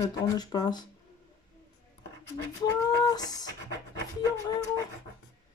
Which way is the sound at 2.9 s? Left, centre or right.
Centre.